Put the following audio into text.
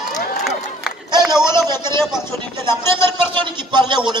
Et le Wolof est créé par Soninké. La première personne qui parlait Wolof.